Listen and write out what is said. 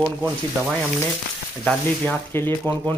कौन कौन सी दवाएं हमने डाली ब्यांत के लिए, कौन कौन।